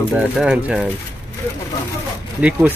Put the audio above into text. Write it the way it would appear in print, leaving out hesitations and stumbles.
انت les.